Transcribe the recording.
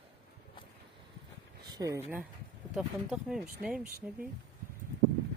Şöyle. Bu da fındık mıymış neymiş ne bileyim.